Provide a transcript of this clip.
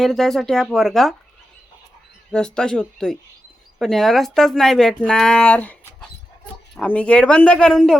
बाहेर जायसाठी हा पोरगा रस्ता शोधतोय, पण याला रस्ताच नाही भेटणार. आम्ही गेट बंद करून ठेव.